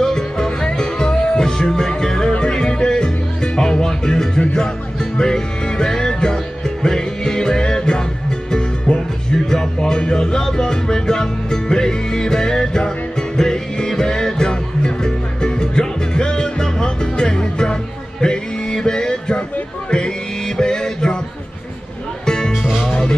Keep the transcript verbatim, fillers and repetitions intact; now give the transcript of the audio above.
We should make it every day. I want you to drop, baby, drop, baby, drop. Won't you drop all your love on me, drop, baby, drop, baby, drop. Drop, 'cause I'm hungry, drop, baby, drop, baby, drop.